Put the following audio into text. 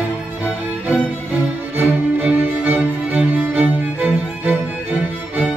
(no speech)